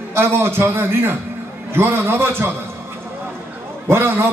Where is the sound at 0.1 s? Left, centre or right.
Right.